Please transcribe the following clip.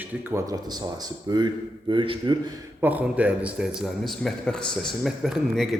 Kvadratı sahəsi böyükdür. Baxın, dəyərli izləyicilərimiz, mətbəx hissəsi. Mətbəxin nə qədər